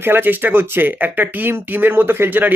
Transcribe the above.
খেলার চেষ্টা করছে, একটা টিম টিমের মতো খেলছে না।